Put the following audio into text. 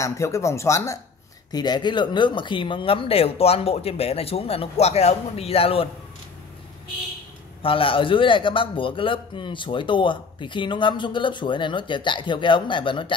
Làm theo cái vòng xoắn á, thì để cái lượng nước mà khi mà ngấm đều toàn bộ trên bể này xuống là nó qua cái ống nó đi ra luôn. Hoặc là ở dưới đây các bác bủa cái lớp sủi tua thì khi nó ngấm xuống cái lớp sủi này nó sẽ chạy theo cái ống này và nó chạy.